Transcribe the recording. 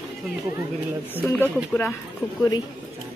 सुनको खुकुरी। सुनको खुकुरा, खुकुरी।